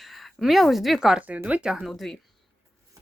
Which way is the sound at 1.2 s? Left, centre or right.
Right.